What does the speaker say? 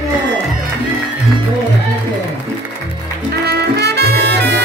Todo respeto.